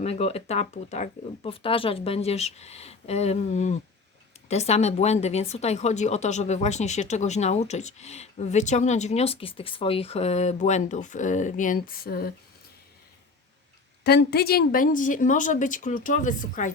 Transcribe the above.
Etapu, tak? Powtarzać będziesz te same błędy, więc tutaj chodzi o to, żeby właśnie się czegoś nauczyć, wyciągnąć wnioski z tych swoich błędów, więc ten tydzień może być kluczowy, słuchajcie.